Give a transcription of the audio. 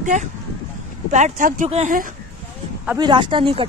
पैर थक चुके हैं, अभी रास्ता नहीं कट।